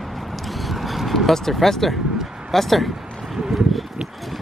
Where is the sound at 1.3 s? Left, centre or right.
Centre.